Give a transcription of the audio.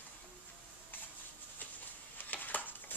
(no speech)